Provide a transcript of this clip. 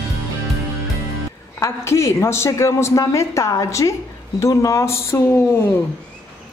Aqui, nós chegamos na metade do nosso.